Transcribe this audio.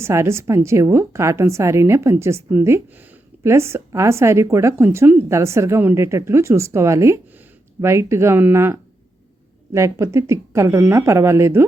శారీస్ పనిచేయవు, కాటన్ శారీనే పనిచేస్తుంది. ప్లస్ ఆ శారీ కూడా కొంచెం దళసరిగా ఉండేటట్లు చూసుకోవాలి. వైట్గా ఉన్నా లేకపోతే థిక్ కలర్ ఉన్నా పర్వాలేదు.